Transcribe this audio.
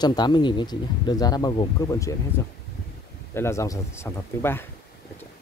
180.000 anh chị nhé. Đơn giá đã bao gồm cước vận chuyển hết rồi. Đây là dòng sản phẩm thứ ba.